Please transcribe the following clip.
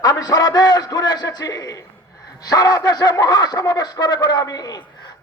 আমি সারা দেশ ঘুরে এসেছি, সারা দেশে মহাসমাবেশ করে করে আমি।